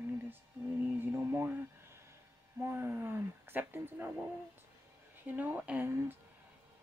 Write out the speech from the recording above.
Disabilities, you know, more acceptance in our world, you know, and.